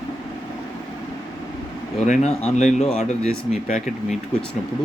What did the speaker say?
ఎవరైనా ఆన్లైన్లో ఆర్డర్ చేసి మీ ప్యాకెట్ మీ ఇంటికి వచ్చినప్పుడు.